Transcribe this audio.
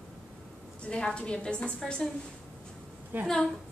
Do they have to be a business person? Yeah. No.